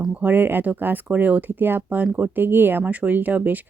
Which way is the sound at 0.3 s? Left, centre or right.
Right.